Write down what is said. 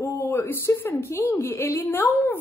O Stephen King, ele não